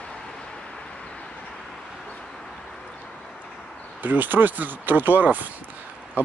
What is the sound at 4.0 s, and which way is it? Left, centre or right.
Speech, right.